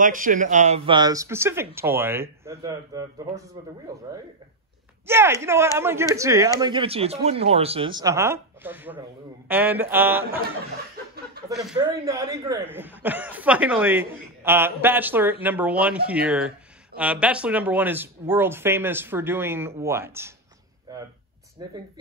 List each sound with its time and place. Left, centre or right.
0.0 s speech: right; by 10.4 s centre
11.5 s speech: centre